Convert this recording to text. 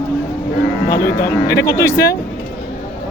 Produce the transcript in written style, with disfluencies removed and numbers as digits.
ভালোই দাম। এটা কত হইছে?